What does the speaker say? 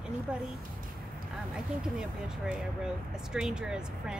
Anybody. I think in the obituary I wrote, a stranger is a friend.